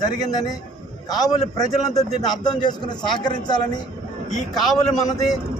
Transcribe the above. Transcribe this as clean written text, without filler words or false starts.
జరిగిందని కావలి ప్రజలంతా దీన్ని అర్థం చేసుకుని సహకరించాలని, ఈ కావలి మనది.